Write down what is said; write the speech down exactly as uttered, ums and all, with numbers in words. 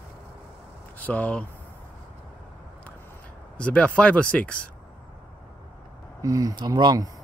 So it's about five or six. Mm, I'm wrong.